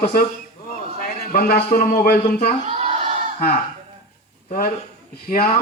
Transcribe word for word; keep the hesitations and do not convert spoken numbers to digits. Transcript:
तसंच बंद असतो ना मोबाईल तुमचा? हा, तर ह्या.